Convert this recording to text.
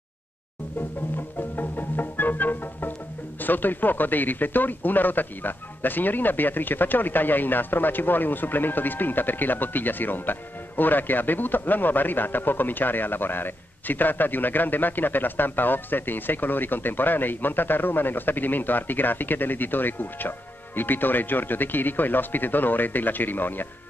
Sotto il fuoco dei riflettori una rotativa. La signorina Beatrice Faccioli taglia il nastro, ma ci vuole un supplemento di spinta perché la bottiglia si rompa. Ora che ha bevuto, la nuova arrivata può cominciare a lavorare. Si tratta di una grande macchina per la stampa offset in 6 colori contemporanei, montata a Roma nello stabilimento arti grafiche dell'editore Curcio. Il pittore Giorgio De Chirico è l'ospite d'onore della cerimonia.